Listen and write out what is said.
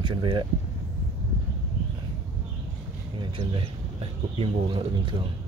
Chuyển về đấy. Hình ảnh truyền về. Đây, cục gimbal nó bình thường.